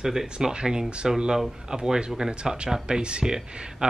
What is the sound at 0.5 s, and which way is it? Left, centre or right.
Speech, right.